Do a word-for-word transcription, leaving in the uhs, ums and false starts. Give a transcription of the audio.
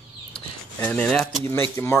And then after you make your mark,